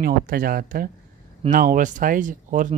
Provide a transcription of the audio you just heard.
होता है ज़्यादातर, ना ओवर साइज और।